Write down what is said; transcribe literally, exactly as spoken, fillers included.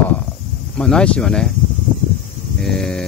まあ、ないしはね、えー